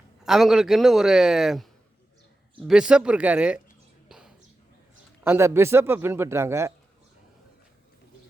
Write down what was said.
அவங்களுக்குன்னு ஒரு பிஷப் இருக்கார். அந்த பிஷப்பை பின்பற்றுறாங்க.